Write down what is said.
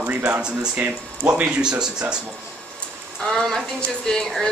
Rebounds in this game. What made you so successful? I think just getting early.